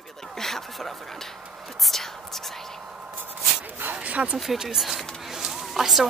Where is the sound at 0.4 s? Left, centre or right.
Centre.